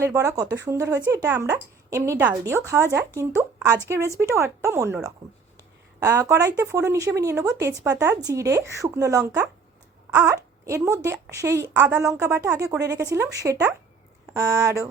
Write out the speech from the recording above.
বড়া কত সুন্দর হয়েছে। এটা আমরা এমনি ডাল দিয়েও খাওয়া যায়, কিন্তু আজকের রেসিপিটা একদম অন্যরকম। কড়াইতে ফোড়ন হিসেবে নিয়ে নেবো তেজপাতা, জিরে, শুকনো লঙ্কা, আর এর মধ্যে সেই আদা লঙ্কা বাটা আগে করে রেখেছিলাম সেটা, আর